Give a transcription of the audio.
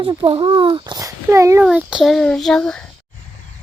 Bỏ lôi lôi kia rồi.